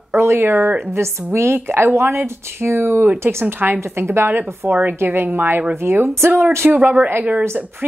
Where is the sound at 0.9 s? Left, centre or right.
Right.